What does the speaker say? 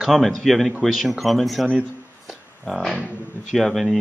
Comment if you have any question, comment on it. If you have any